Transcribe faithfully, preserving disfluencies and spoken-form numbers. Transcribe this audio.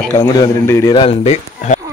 മക്കളും കൂടി വന്നിട്ടുണ്ട്. ഇവിടെ ഒരാളുണ്ട്.